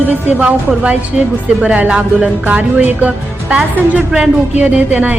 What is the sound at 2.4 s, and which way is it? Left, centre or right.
A woman's voice, right.